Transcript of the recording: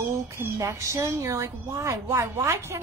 Connection. You're like, why, why, why can't